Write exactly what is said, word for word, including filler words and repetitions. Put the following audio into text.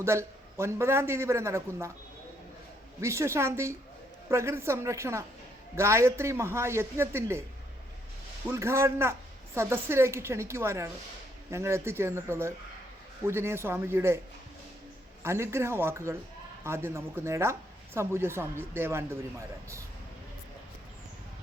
മുതൽ ഒൻപതാം തീയതി വരെ നടക്കുന്ന വിശ്വശാന്തി പ്രകൃതി സംരക്ഷണ ഗായത്രി മഹായജ്ഞത്തിന്റെ ഉദ്ഘാടന സദസ്സിലേക്ക് ക്ഷണിക്കുവാനാണ് ഞങ്ങൾ എത്തിച്ചേർന്നിട്ടുള്ളത്. പൂജനീയ സ്വാമിജിയുടെ അനുഗ്രഹ വാക്കുകൾ ആദ്യം നമുക്ക് നേടാം. സംപൂജ്യ സ്വാമിജി ദേവാനന്ദപുരി മഹാരാജ്.